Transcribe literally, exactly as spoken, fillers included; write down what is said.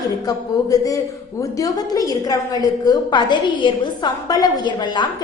இருக்க போகுது. உத்தியோகத்துல இருக்கிறவங்களுக்கு பதவி உயர்வு, சம்பள உயர்வெல்லாம்.